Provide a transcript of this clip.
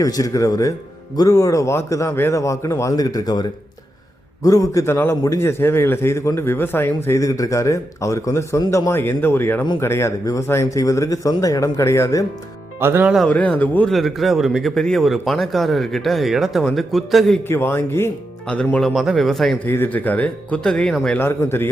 வச்சிருக்கிறவர். குருவோட வாக்கு தான் வேத வாக்குன்னு வாழ்ந்துகிட்டு இருக்கவர். குருவுக்கு தன்னால் முடிஞ்ச சேவைகளை செய்து கொண்டு விவசாயம் செய்துகிட்டு இருக்காரு. அவருக்கு வந்து சொந்தமாக எந்த ஒரு இடமும் கிடையாது. விவசாயம் செய்வதற்கு சொந்த இடம் கிடையாது. அதனால அவர் அந்த ஊரில் இருக்கிற ஒரு மிகப்பெரிய ஒரு பணக்காரர்கிட்ட இடத்த வந்து குத்தகைக்கு வாங்கி அதன் மூலமாக தான் விவசாயம் செய்துட்டு இருக்காரு. குத்தகை நம்ம எல்லாருக்கும் தெரியும்.